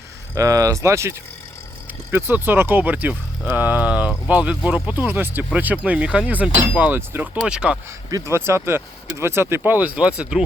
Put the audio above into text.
Значить, 540 обертів вал відбору потужності, причепний механізм під палець, трьохточка, під 20 палець 22.